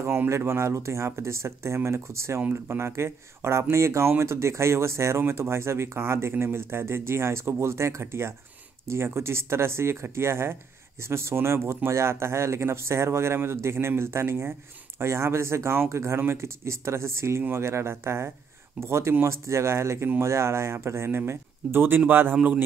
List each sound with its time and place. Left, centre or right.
0.3 s speech: right